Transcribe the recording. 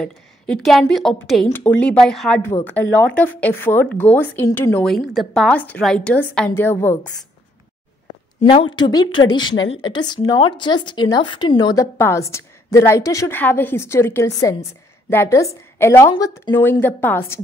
It can be obtained only by hard work. A lot of effort goes into knowing the past writers and their works. Now, to be traditional, it is not just enough to know the past. The writer should have a historical sense. That is, along with knowing the past,